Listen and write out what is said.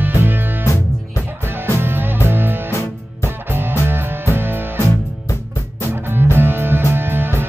E, it's in the F.